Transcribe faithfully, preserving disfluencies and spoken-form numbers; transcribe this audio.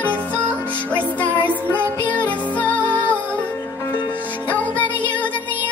We're stars and we're beautiful. Nobody you than the.